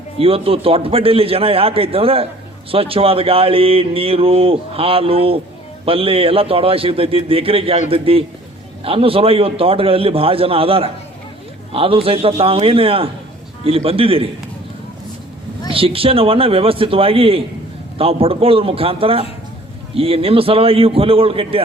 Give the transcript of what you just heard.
ಇವತ್ತು ತೋಟಪಟ್ಟಿಯಲ್ಲಿ ಜನ ಯಾಕೈತಂದ್ರೆ ಸ್ವಚ್ಛವಾದ ಗಾಳಿ, ನೀರು, ಹಾಲು, ಪಲ್ಯ ಎಲ್ಲ ತೋಟದಾಗ ಸಿಗ್ತೈತಿ, ದೇಖರೇಖೆ ಆಗ್ತೈತಿ ಅನ್ನೋ ಸಲುವಾಗಿ ಇವತ್ತು ತೋಟಗಳಲ್ಲಿ ಭಾಳ ಜನ ಅದಾರ. ಆದರೂ ಸಹಿತ ತಾವೇನು ಇಲ್ಲಿ ಬಂದಿದ್ದೀರಿ, ಶಿಕ್ಷಣವನ್ನು ವ್ಯವಸ್ಥಿತವಾಗಿ ತಾವು ಪಡ್ಕೊಳ್ಳೋದ್ರ ಮುಖಾಂತರ ಈಗ ನಿಮ್ಮ ಸಲುವಾಗಿ ಇವು ಕೊಲೆಗಳು ಕಟ್ಟಿ.